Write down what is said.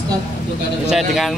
Saya dengan